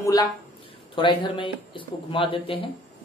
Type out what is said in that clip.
थोड़ा इधर में इसको घुमा देते हैं।